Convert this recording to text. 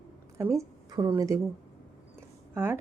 আমি ফোড়নে দেব। আর।